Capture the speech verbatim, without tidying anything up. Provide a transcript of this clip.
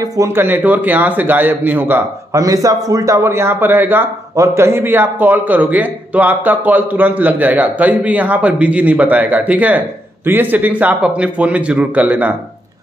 Phone का network यहाँ से गायब नहीं होगा, हमेशा फुल टावर यहाँ पर रहेगा और कहीं भी आप कॉल करोगे तो आपका कॉल तुरंत लग जाएगा, कहीं भी यहाँ पर बिजी नहीं बताएगा, ठीक है। तो ये सेटिंग्स आप अपने फोन में जरूर कर लेना।